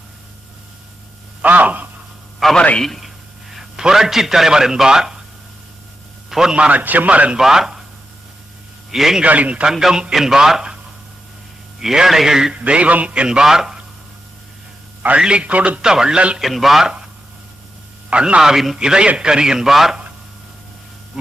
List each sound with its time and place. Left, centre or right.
1.4 s speech: right
2.6 s a man's voice: centre
2.8 s speech: centre
3.5 s a man's voice: centre
6.3 s a man's voice: centre
7.3 s a man's voice: centre
8.9 s a man's voice: centre
9.2 s a man's voice: right
9.7 s a man's voice: centre
11.8 s a man's voice: centre
15.0 s a man's voice: centre
15.8 s a man's voice: centre
16.4 s a man's voice: centre
18.1 s a man's voice: centre